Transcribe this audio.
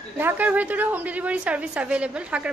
ঢাকার ভেতরে home delivery service available. ঢাকার।